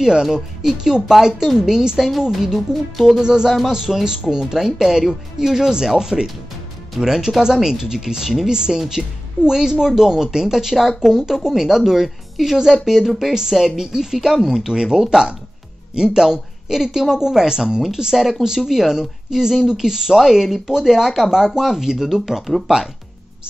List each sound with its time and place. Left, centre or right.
0.0 s speech: centre
2.5 s speech: centre
3.2 s speech: right
3.4 s speech: centre
4.0 s speech: centre
13.0 s speech: centre
13.3 s speech: centre
18.6 s speech: centre